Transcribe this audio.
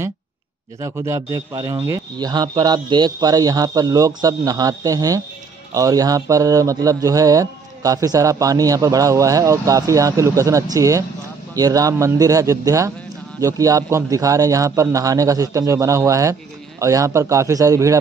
जैसा खुद आप देख पा रहे होंगे। यहाँ पर आप देख पा रहे हैं, यहाँ पर लोग सब नहाते हैं और यहाँ पर मतलब जो है काफ़ी सारा पानी यहाँ पर भरा हुआ है और काफ़ी यहाँ की लोकेशन अच्छी है। ये राम मंदिर है अयोध्या, जो कि आपको हम दिखा रहे हैं। यहाँ पर नहाने का सिस्टम जो बना हुआ है और यहाँ पर काफ़ी सारी भीड़।